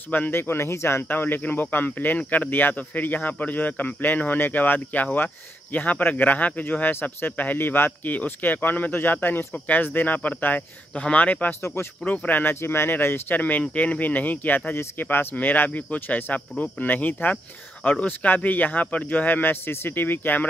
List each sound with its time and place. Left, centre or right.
0.3 s speech: left
1.0 s speech: left
11.6 s speech: left
12.0 s speech: left
12.5 s speech: left